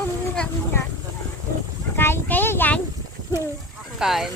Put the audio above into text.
Kain kayo yan. Kain.